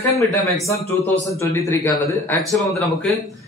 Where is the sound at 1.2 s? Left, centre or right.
Centre.